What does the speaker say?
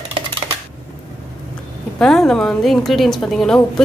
இப்போ நம்ம வந்து இன்க்ரீடியன்ஸ் பார்த்திங்கன்னா உப்பு.